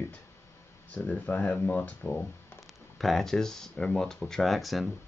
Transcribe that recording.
So that if I have multiple patches or multiple tracks and